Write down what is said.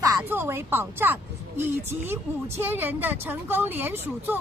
法作为保障，以及5000人的成功联署作。